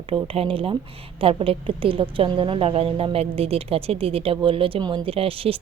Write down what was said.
উঠায় নিলাম। তারপরে একটু তিলক চন্দনও লাগাই নিলাম এক দিদির কাছে। দিদিটা বললো যে মন্দিরে আসছিস।